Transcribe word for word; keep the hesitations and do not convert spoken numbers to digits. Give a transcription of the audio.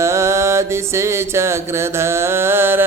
दिसे चक्रधर.